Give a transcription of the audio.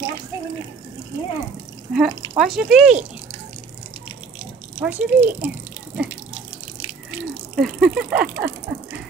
Nasty when you get to the end. Wash your feet. Wash your feet.